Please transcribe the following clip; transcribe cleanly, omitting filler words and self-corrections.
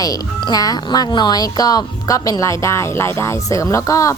นะมากน้อยก็เป็นรายได้เสริมแล้วก็